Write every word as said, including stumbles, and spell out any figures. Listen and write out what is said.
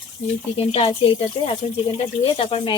এই চিকেনটা আছে এইটাতে, এখন চিকেনটা ধুয়ে তারপর।